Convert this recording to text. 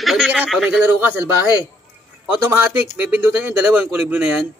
Pag may kalaro ka, salbahe. Automatic, may pindutan yung dalawa, yung kulay blue na yan.